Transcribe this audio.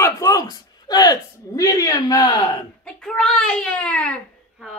Folks, it's Medium Man. The Crier.